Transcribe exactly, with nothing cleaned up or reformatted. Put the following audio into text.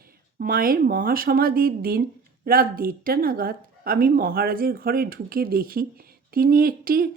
মায়ের মহাসমাধির দিন রাত দেড়টা নাগাদ আমি মহারাজের ঘরে ঢুকে দেখি তিনি একটি।